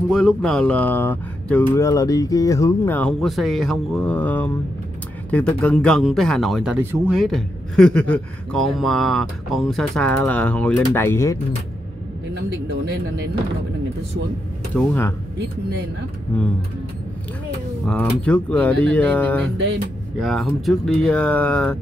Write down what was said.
Không có lúc nào là trừ ra là đi cái hướng nào không có xe, không có thì gần gần tới Hà Nội người ta đi xuống hết rồi. Còn xa xa là hồi lên đầy hết. Từ Nam Định đổ lên là đến Hà Nội là người ta xuống. Xuống hả? Ít lên lắm. Ừ. À, hôm trước đi lên đêm. Dạ, hôm trước đi.